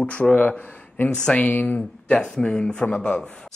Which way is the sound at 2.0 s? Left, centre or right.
Left.